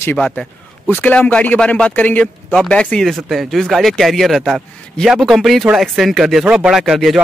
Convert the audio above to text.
अच्छी बात है। उसके अलावा हम गाड़ी के बारे में बात करेंगे तो आप बैक से ये देख सकते हैं जो इस गाड़ी का कैरियर रहता है ये आपको कंपनी थोड़ा एक्सटेंड कर दिया, थोड़ा बड़ा कर दिया। जो।